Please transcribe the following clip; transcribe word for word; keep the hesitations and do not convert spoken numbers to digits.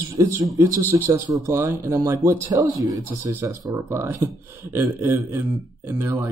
It's, it's a successful reply. And I'm like, what tells you it's a successful reply? and, and, and, and they're like,